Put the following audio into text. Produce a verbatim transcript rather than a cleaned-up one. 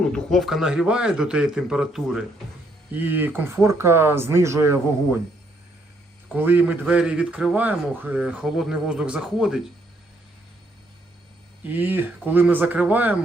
Духовка нагріває до тієї температури, і комфорка знижує вогонь. Коли ми двері відкриваємо, х- холодний воздух заходить. І коли ми закриваємо,